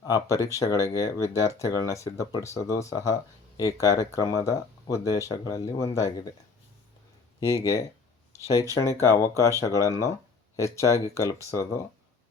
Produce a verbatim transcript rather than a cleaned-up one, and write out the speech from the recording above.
ಆ ಪರೀಕ್ಷೆಗಳಿಗೆ ವಿದ್ಯಾರ್ಥಿಗಳನ್ನ ಸಿದ್ಧಪಡಿಸೋದು ಸಹ ಈ ಕಾರ್ಯಕ್ರಮದ ಉದ್ದೇಶಗಳಲ್ಲಿ ಒಂದಾಗಿದೆ. ಹೀಗೆ ಶೈಕ್ಷಣಿಕ ಅವಕಾಶಗಳನ್ನು ಹೆಚ್ಚಾಗಿ ಕಲ್ಪಿಸೋದು.